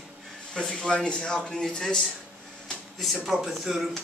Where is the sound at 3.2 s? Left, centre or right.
Centre.